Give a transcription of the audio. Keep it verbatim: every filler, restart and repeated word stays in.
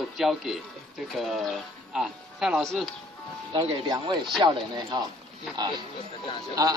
交给这个啊蔡老师，交给两位少年的哈啊啊。